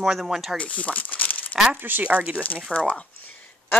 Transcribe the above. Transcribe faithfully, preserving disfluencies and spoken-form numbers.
More than one Target coupon. After she argued with me for a while.